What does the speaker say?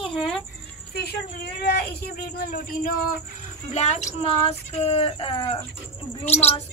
है Fisher breed है। इसी ब्रीड में lutino, black mask, blue mask।